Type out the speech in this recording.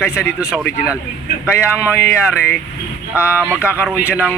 Kaysa dito sa original. Kaya ang mangyayari, magkakaroon siya ng